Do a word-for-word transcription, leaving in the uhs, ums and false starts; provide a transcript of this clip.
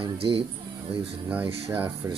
Deep. Leaves a nice shot for the